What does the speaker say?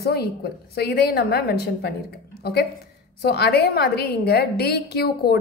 Equal. So இதையும் நம்ம mention பண்ணியிருக்கேன். ஓகே, ஸோ அதே மாதிரி இங்கே டிக்யூ கோடு.